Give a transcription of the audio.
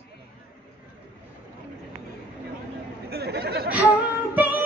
हम।